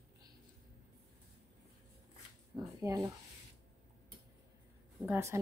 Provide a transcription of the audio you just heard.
Yan o. Hugasan.